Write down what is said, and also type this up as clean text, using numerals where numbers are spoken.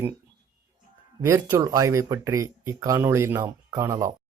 வேர்ச்சொல் ஆய்வை பற்றி இக்காணொளியில் நாம் காணலாம்.